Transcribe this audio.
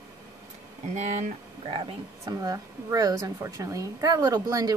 And then grabbing some of the rose, unfortunately. Got a little blended.